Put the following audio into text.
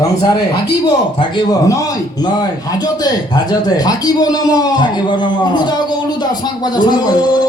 সংসারে থাকিব। থাকিব। নয়। নয়। হাজতে। হাজতে। থাকিব নম। থাকিব নম। উলু দাও গো, উলু দাও, শাঁখ বাজা, শাঁখ বাজা।